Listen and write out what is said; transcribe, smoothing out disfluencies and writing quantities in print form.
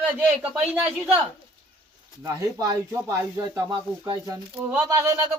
જે કપાઈ નાખ્યું છે. નહીં પાયું છો, પાયું છે, તમાકુ ઉકાય છે ને. ઓવા પાછો નકર.